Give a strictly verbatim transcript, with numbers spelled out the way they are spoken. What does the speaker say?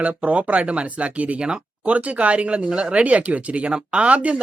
പ്രോപ്പറായിട്ട് മനസ്സിലാക്കിയിരിക്കണം. കുറച്ച് കാര്യങ്ങൾ നിങ്ങൾ റെഡിയാക്കി വെച്ചിരിക്കണം. ആദ്യം.